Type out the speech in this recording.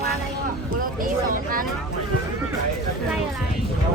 โรตีสองอัน ไส้อะไร